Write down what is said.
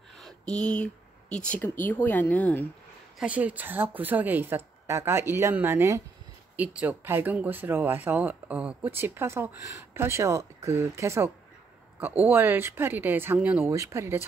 지금 이 호야는 사실 저 구석에 있었다가 1년 만에 이쪽 밝은 곳으로 와서 꽃이 펴서 계속 그러니까 5월 18일에, 작년 5월 18일에.